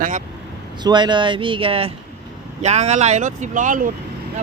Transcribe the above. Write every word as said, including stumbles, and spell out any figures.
นะครับ ซวยเลยพี่แก ยางอะไหล่รถสิบล้อหลุด